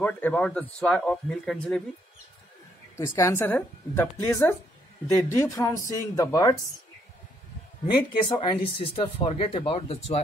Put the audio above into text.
About the joy of milk and jalebi? तो इसका answer है the pleasure they drew from seeing the birds made Keshav and his sister forget about the joy.